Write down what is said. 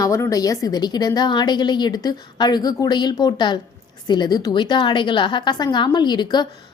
அவனுடைய சிதறி கிடந்த ஆடைகளை எடுத்து அழுகு கூடையில் போட்டாள். சிலது துவைத்த ஆடைகளாக கசங்காமல் இருக்க.